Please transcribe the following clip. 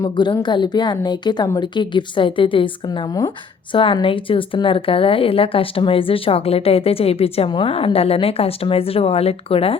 ముగ్గురం కలిపి అన్నయ్యకి తమ్ముడికి గిఫ్ట్స్ అయితే తీసుకున్నాము. సో అన్నయ్యకి చూస్తున్నారు కదా, ఇలా కస్టమైజ్డ్ చాక్లెట్ అయితే చేయించాము. అండ్ అలానే కస్టమైజ్డ్ వాలెట్ కూడా.